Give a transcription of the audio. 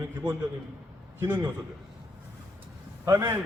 기본적인 기능 요소들. 다음에.